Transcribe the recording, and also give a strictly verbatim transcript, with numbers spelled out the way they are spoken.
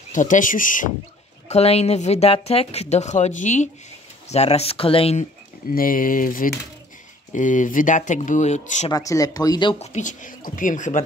To też już kolejny wydatek dochodzi. Zaraz kolejny wy, wydatek był, trzeba tyle poideł kupić. Kupiłem chyba.